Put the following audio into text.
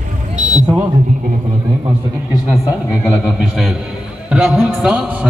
इस आवाज को लेकर हैं मास्टर कृष्णा साल के कलाकार मिस्टर राहुल साल।